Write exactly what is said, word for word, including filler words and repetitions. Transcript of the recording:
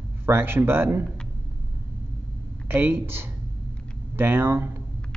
Fraction button, eight down.